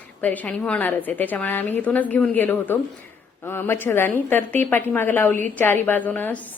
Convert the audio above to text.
परेशानी होणारच आहे. त्याच्यामुळे आम्ही इथूनच घेऊन गेलो होतो मच्छरदाणी. तर ती पाठीमागं लावली चारी बाजूनं.